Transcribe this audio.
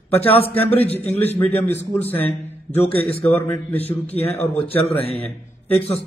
50 Cambridge English medium schools हैं जो कि इस गवर्नमेंट ने शुरू किए हैं और वो चल रहे हैं। एक